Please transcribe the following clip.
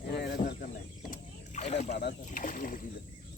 এটা দরকার নাই, এটা বাড়া।